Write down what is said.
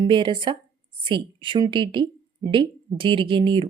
ನಿಂಬೆ ರಸ, ಸಿ ಶುಂಠಿ ಟೀ, ಡಿ ಜೀರಿಗೆ ನೀರು.